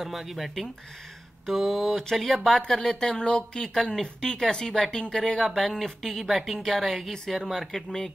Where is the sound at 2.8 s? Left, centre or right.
Centre.